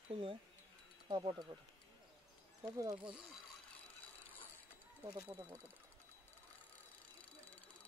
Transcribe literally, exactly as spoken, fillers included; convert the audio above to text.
പൊങ്ങുവേ. ആ പോട്ടെ പോട്ടെ, കുഴപ്പമില്ല, പോട്ടെ പോട്ടെ പോട്ടെ പോട്ടെ.